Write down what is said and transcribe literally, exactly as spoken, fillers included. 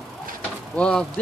Well,